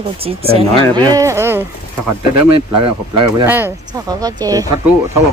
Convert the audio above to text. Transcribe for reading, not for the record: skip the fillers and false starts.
Của chị nói là bây giờ sao họ tới đó mới lại hộp lại bây giờ. Sao họ có chị? Thắt tú thắt.